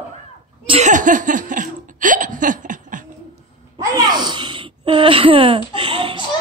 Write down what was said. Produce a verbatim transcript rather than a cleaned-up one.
Okay.